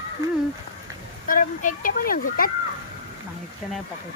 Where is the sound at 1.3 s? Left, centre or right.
Left.